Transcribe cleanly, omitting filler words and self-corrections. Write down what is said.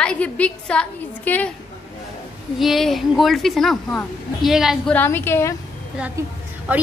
Guys ये big size के ये गोल्ड फिश है ना, हाँ ये गाइस गुरामी के है प्रजाति। और।